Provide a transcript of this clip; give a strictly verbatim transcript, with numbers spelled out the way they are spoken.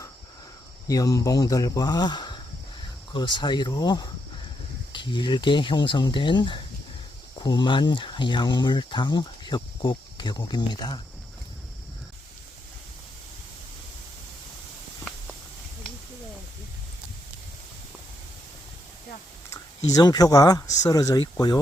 연봉들과 그 사이로 길게 형성된 구만 약물탕 협곡 계곡입니다. 이정표가 쓰러져 있고요.